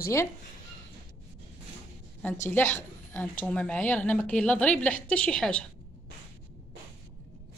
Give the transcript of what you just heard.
مزيان. انت لا انتوما معايا هنا ما كاين لا ضريب لا حتى شي حاجة.